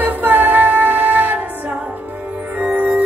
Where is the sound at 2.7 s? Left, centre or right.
Right.